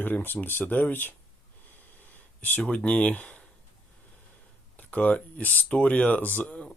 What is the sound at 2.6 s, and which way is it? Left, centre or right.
Speech, centre.